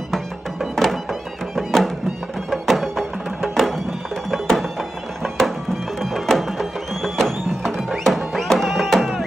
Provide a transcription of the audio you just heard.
(no speech)